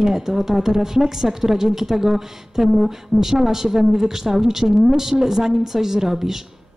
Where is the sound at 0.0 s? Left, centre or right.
Centre.